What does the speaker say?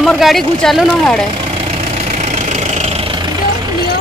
ଆମର୍ ଗାଡ଼ି ଘୁଚାଲୁ ନ ହାଡ଼େ।